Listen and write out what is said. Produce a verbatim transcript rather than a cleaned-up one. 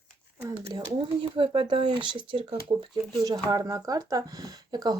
А для овнів випадає шестірка кубків. Дуже гарна карта, яка